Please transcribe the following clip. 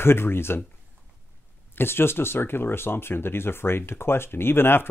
Good reason. It's just a circular assumption that he's afraid to question, even after